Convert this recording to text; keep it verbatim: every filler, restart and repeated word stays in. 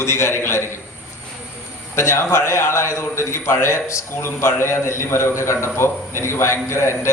പുതിയ കാര്യങ്ങളായിരിക്കും. ഇപ്പൊ ഞാൻ പഴയ ആളായതുകൊണ്ട് എനിക്ക് പഴയ സ്കൂളും പഴയ നെല്ലിമരവും ഒക്കെ കണ്ടപ്പോൾ എനിക്ക് ഭയങ്കര എന്റെ.